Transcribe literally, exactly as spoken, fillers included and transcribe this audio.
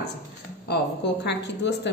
Ó, vou colocar aqui duas